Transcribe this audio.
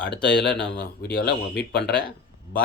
அடுத்த இதில் நம்ம வீடியோவில் உங்களை மீட் பண்ணுறேன். பாய்.